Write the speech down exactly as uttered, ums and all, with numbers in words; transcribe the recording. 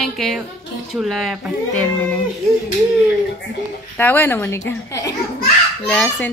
Qué chula de pastel, miren. Está bueno, Mónica. Le hacen.